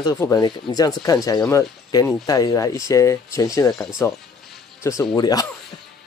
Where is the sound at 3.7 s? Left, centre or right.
Centre.